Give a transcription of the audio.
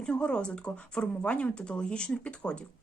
Розвитку, формування методологічних підходів.